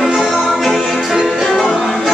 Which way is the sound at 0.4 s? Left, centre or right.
Centre.